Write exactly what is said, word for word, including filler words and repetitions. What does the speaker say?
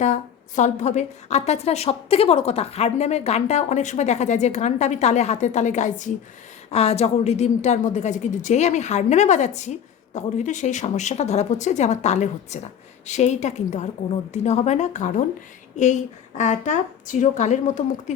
Solve হবে। আর তাছাড়া সবথেকে বড় কথা, হারমোনিয়ামের গানটা অনেক সময় দেখা যায় যে গানটা আমি তালে হাতে তালে গাইছি, যখন রিদিমটার মধ্যে গাইছি, কিন্তু যেই আমি হারমোনিয়ামে বাজাচ্ছি তখন কিন্তু সেই সমস্যাটা ধরা পড়ছে যে আমার তালে হচ্ছে না। সেইটা কিন্তু আর কোনো দিনও হবে না, কারণ এইটা চিরকালের মতো মুক্তি।